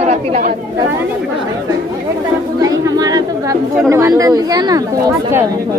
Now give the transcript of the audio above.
नहीं, हमारा तो निमंत्रण दिया ना तो।